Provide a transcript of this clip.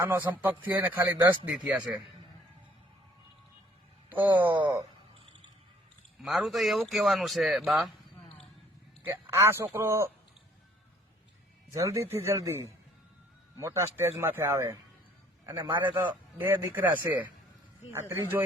આનો સંપર્ક થયો એને ખાલી 10 દી થયા છે. તો મારું તો એવું કહેવાનું છે બા કે આ છોકરો જલ્દીથી જલ્દી મોટા સ્ટેજમાંથી આવે. અને મારે તો બે દીકરા છે, આ ત્રીજો.